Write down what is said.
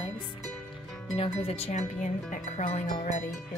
Legs. You know who's a champion at crawling already?